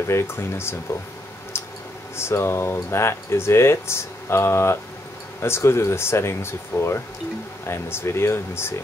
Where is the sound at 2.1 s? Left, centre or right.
Left.